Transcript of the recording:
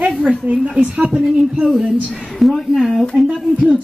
Everything that is happening in Poland right now, and that includes